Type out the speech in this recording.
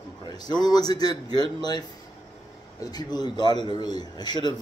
Price. The only ones that did good in life are the people who got it early. I should have.